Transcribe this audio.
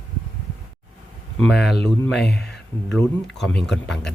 มาลุ้นไหมลุ้นความเฮงคนปังกัน